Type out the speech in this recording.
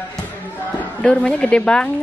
Aduh, rumahnya gede banget.